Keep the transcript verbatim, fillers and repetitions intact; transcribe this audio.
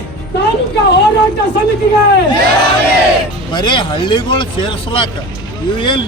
ತಾಲೂಕಾ ಹೋರಾಟ ಸಮಿತಿಗೆ. ಬರೇ ಹಳ್ಳಿಗಳು ಸೇರಿಸ್ಲಾಕ ಇವು ಏನು.